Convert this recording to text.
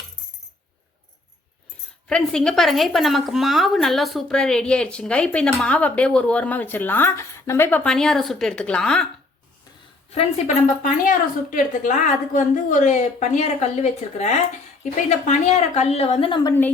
Friends, இங்கே பாருங்கள், இப்போ நமக்கு மாவு நல்லா சூப்பராக ரெடி ஆயிடுச்சுங்க. இப்போ இந்த மாவு அப்படியே ஒரு ஓரமாக வச்சிடலாம். நம்ம இப்போ பணியாரம் சுட்டு எடுத்துக்கலாம். ஃப்ரெண்ட்ஸ், இப்போ நம்ம பணியாரம் சுட்டு எடுத்துக்கலாம். அதுக்கு வந்து ஒரு பணியார கல் வச்சுருக்கிறேன். இப்போ இந்த பணியார கல்லில் வந்து நம்ம நெய்.